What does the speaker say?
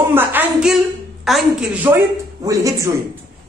هم ankle joint وال hip joint.